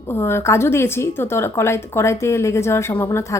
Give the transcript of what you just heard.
কাজু দিয়েছি, তো কড়াইতে লেগে যাওয়ার সম্ভাবনা থাকবে।